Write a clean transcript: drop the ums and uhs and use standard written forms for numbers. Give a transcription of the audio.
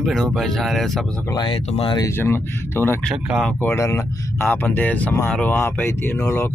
बिनु पैसारे सब सुख लाए तुम्हारी शरण, तुम रक्षक काहू को डरना। आपन तेज समारो आपै तीनों लोक।